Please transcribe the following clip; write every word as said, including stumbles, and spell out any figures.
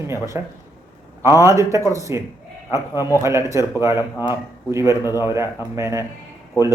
സിനിമയാണ്. പക്ഷേ ആദ്യത്തെ കുറച്ച് സീൻ, ആ മോഹൻലാലിന്റെ ചെറുപ്പകാലം, ആ പുലി വരുന്നതും അവരെ അമ്മേനെ കൊല്ലുന്നതും.